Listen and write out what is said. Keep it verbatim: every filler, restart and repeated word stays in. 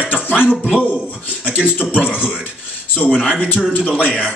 The final blow against the Brotherhood. So when I return to the lair,